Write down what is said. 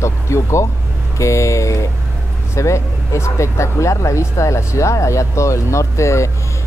Toctiuco, que se ve espectacular la vista de la ciudad, allá todo el norte.